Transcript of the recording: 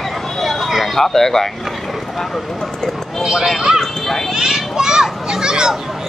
Gần hết rồi các bạn.